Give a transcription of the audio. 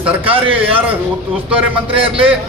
ಸರ್ಕಾರಿ ಯಾರು ಉಸ್ತುವಾರಿ ಮಂತ್ರಿ ಇರಲಿ.